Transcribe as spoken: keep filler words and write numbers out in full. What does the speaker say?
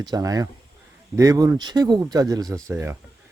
했잖아요. 내부는 최고급 자재를 썼어요.